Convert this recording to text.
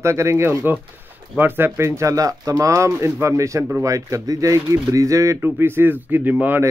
करेंगे उनको व्हाट्सएप पे इंशाल्लाह तमाम इंफॉर्मेशन प्रोवाइड कर दी जाएगी। ब्रीजे 2 पीसेस की डिमांड।